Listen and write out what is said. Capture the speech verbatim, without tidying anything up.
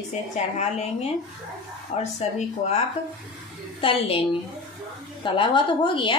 इसे चढ़ा लेंगे और सभी को आप तल लेंगे। तला हुआ तो हो गया।